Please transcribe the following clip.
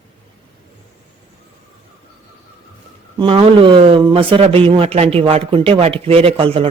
మామూలు మసూర బియ్యం అట్లాంటివి వాడుకుంటే వాటికి వేరే కొలతలు.